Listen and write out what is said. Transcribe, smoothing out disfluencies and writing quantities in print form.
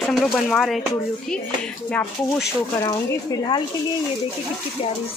हम लोग बनवा रहे हैं चूड़ियों की, मैं आपको वो शो कराऊंगी। फ़िलहाल के लिए ये देखिए कितनी प्यारी।